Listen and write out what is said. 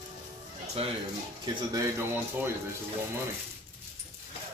I'm telling you, kids today don't want toys, they just want money.